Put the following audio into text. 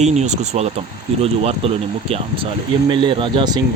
న్యూస్కు స్వాగతం. ఈరోజు వార్తలోని ముఖ్య అంశాలు. ఎమ్మెల్యే రాజాసింగ్.